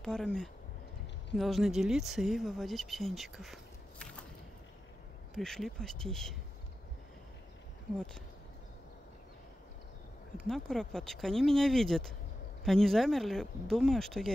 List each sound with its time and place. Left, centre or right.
0.0 s speech: centre
4.0 s a sound: centre
5.3 s speech: centre
10.4 s speech: centre